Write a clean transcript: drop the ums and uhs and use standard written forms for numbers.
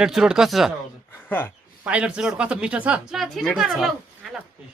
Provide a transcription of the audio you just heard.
चुरोट कस्तो छ? पाइलट चुरोट कस्तो मिठो छ? ल छिटो गर, लौ हाल।